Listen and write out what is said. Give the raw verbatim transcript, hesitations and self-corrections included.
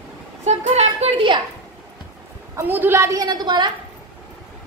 सब खराब कर दिया। अब मुंह धुला दिया ना तुम्हारा।